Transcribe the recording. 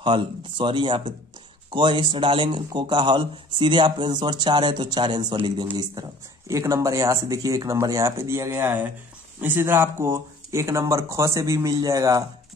हल, सॉरी यहाँ पे को इस डालेंगे, को का हल, सीधे आप आंसर 4 है तो 4 आंसर लिख देंगे इस तरह। एक नंबर यहाँ से देखिए, एक नंबर यहाँ पे दिया गया है। इसी तरह आपको एक नंबर ख से भी मिल जाएगा।